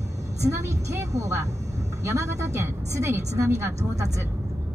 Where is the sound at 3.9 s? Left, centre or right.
Right.